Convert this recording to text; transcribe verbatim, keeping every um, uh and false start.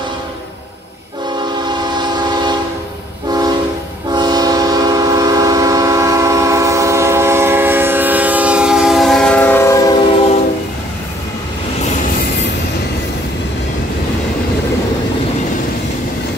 (no speech)